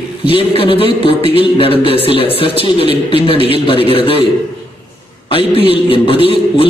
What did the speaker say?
ஏற்கனவே போட்டியில் நடந்த சில சர்ச்சைகளின் பின்னணியில் வருகிறது. IPL என்பது.